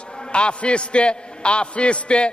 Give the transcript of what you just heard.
Αφήστε, αφήστε.